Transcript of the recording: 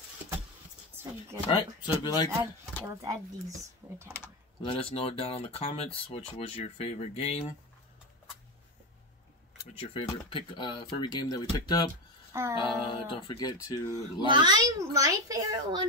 It's pretty good. All right, so if you like, Let's add these. Let us know down in the comments which was your favorite game. What's your favorite Furby game that we picked up? Don't forget to like. My favorite one.